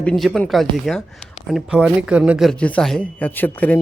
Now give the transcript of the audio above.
सोयाबीनची पण काळजी घ्या आणि फवारणी करणं गरजेचं आहे. यात शेतकऱ्यांनी.